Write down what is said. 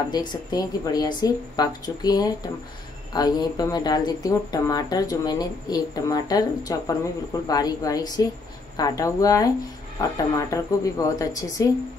आप देख सकते हैं कि बढ़िया से पक चुकी हैं। और यहीं पर मैं डाल देती हूँ टमाटर, जो मैंने एक टमाटर चॉपर में बिल्कुल बारीक बारीक से काटा हुआ है। और टमाटर को भी बहुत अच्छे से।